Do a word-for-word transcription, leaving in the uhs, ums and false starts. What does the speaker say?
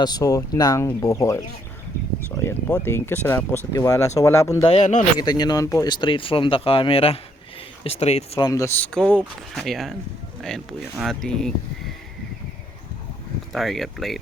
So ng Bohol. So ayan po, thank you, salamat po sa tiwala. So wala pong daya, no? Nakita nyo naman po, straight from the camera, straight from the scope. Ayan. Ayan po yung ating target plate.